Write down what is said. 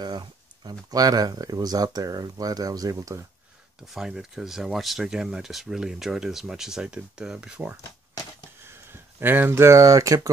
I'm glad it was out there. I'm glad I was able to find it, because I watched it again and I just really enjoyed it as much as I did before. And kept